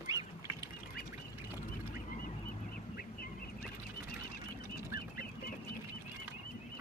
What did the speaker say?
(no speech)